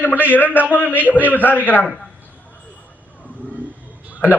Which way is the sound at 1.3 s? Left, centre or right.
Left.